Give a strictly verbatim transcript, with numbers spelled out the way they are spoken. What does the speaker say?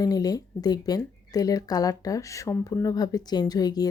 নিলে দেখবেন তেলের কালারটা সম্পূর্ণভাবে চেঞ্জ হয়ে গিয়ে।